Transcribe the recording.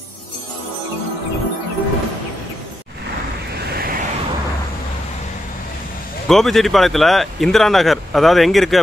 கோபிச்செட்டிப்பாளையத்தில் இந்திரா நகர், அதாவது எங்கே இருக்குது?